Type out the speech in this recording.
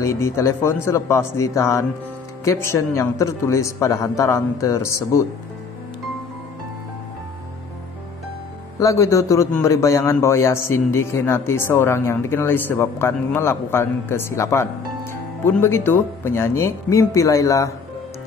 Di telefon selepas ditahan, caption yang tertulis pada hantaran tersebut. Lagu itu turut memberi bayangan bahawa Yasin dikhianati seorang yang dikenali sebabkan melakukan kesilapan. Pun begitu, penyanyi Mimpi Laila.